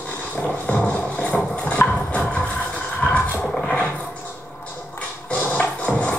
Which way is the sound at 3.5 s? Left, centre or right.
Centre.